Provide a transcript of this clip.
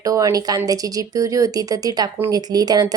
आणि कांद्याची जी प्युरी होती तर ती टाकून घेतली. त्यानंतर.